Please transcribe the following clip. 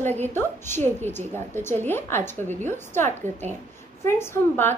लगे तो शेयर कीजिएगा। तो चलिए आज का वीडियो स्टार्ट करते हैं। फ्रेंड्स, हम बात